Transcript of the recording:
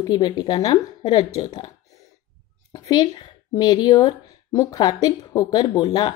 की बेटी का नाम रज्जो था। फिर मेरी ओर मुखातिब होकर बोला।